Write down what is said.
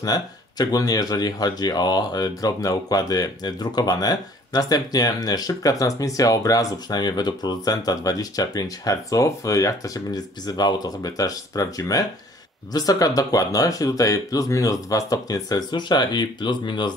szczególnie jeżeli chodzi o drobne układy drukowane. Następnie szybka transmisja obrazu, przynajmniej według producenta 25 Hz. Jak to się będzie spisywało, to sobie też sprawdzimy. Wysoka dokładność, tutaj plus minus 2 stopnie Celsjusza i plus minus